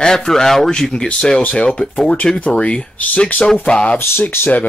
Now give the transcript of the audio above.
After hours, you can get sales help at 423-605-67.